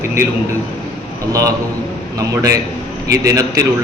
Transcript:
പിന്നിലുണ്ട്. അള്ളാഹു നമ്മുടെ ഈ ദിനത്തിലുള്ള.